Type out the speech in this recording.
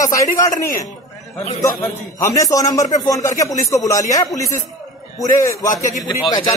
ID card नहीं है तो हमने 100 नंबर पे फोन करके पुलिस को बुला लिया है। पुलिस इस पूरे वाक्य की पूरी पहचान।